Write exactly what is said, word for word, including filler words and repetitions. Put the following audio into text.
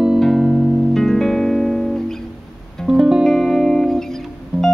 (no speech)